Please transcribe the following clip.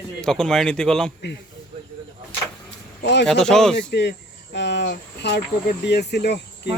তখন মারিয়ে নিতে করলাম। এত সহজ? একটি থার্ড পকেট দিয়েছিল।